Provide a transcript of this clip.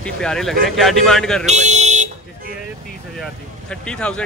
प्यारे लग रहे हैं। क्या डिमांड कर रहे हो भाई? इसकी है 30,000 जी। 30,000।